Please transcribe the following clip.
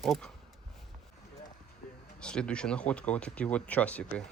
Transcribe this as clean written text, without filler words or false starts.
Оп. Следующая находка — вот такие вот часики.